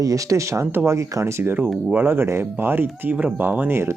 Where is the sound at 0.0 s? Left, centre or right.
Right.